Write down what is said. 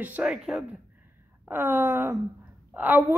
Second. I